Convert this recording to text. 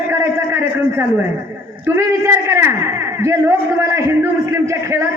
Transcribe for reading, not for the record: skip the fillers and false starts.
काढायचा कार्यक्रम चालू आहे. तुम्ही विचार करा, जे लोक तुम्हाला हिंदू मुस्लिमच्या खेळात.